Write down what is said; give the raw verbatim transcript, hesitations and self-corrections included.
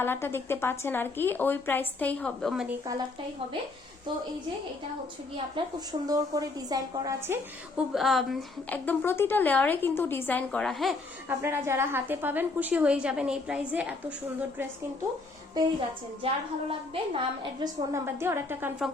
কালারটা দেখতে পাচ্ছেন আর কি, ওই প্রাইসটাই হবে, মানে কালারটাই হবে। তো এই যে এটা হচ্ছে কি আপনার খুব সুন্দর করে ডিজাইন করা আছে, খুব একদম প্রতিটা লেয়ারে কিন্তু ডিজাইন করা। হ্যাঁ, আপনারা যারা হাতে পাবেন খুশি হয়ে যাবেন, এই প্রাইসে এত সুন্দর ড্রেস কিন্তু পেয়ে যাচ্ছেন। যার ভালো লাগবে নাম, address, phone number দিয়ে অর্ডারটা কনফার্ম।